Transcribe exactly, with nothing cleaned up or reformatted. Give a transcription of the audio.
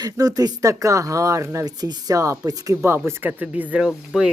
Ну ти ж така гарна в цій шапочці, бабуська тобі зробила.